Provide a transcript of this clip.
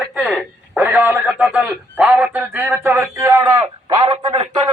വ്യക്തി ഒരു കാലഘട്ടത്തിൽ പാപത്തിൽ ജീവിച്ച വ്യക്തിയാണ്. പാപത്തിന്റെ ഇഷ്ടങ്ങൾ.